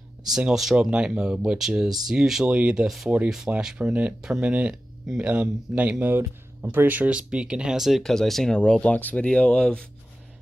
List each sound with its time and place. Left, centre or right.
0.3 s speech: centre
2.4 s speech: centre
7.2 s speech: centre
8.0 s speech: centre
8.5 s speech: centre